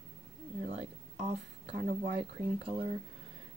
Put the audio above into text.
Your like off kind of white cream color.